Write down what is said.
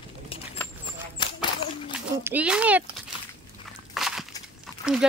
Ang init. Ang